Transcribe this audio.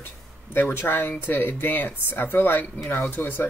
They were trying to advance. I feel like, you know, to a certain